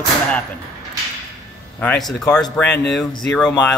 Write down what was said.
What's gonna happen? All right, so the car's brand new, 0 mileage.